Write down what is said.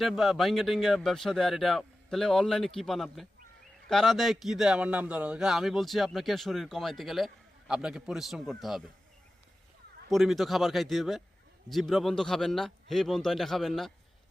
বাইঙ্গা Tenga ব্যবসা দেয়, আর এটা তাহলে অনলাইনে কি পান আপনি? কারা দেয় কি দেয় আমার নাম ধরা দরকার। আমি বলছি আপনাকে শরীর কমাইতে গেলে আপনাকে পরিশ্রম করতে হবে, পরিমিত খাবার খাইতে হবে, জিব্রা পর্যন্ত খাবেন না, হে পর্যন্ত এটা খাবেন না।